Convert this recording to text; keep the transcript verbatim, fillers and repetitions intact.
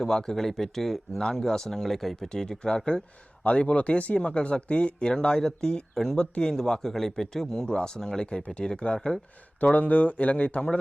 வாக்குகளை பெற்று நான்கு ஆசனங்களை கைப்பற்றியிருக்கிறார்கள். அதேபோல தேசிய மக்கள் சக்தி இரண்டாயிரத்தி எண்பத்தி ஐந்து வாக்குகளை பெற்று மூன்று ஆசனங்களை கைப்பற்றியிருக்கிறார்கள். தொடர்ந்து இலங்கை தமிழர்.